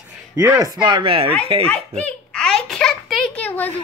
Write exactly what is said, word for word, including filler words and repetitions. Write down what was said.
You're a smart man, okay? I, I think I can't think it was.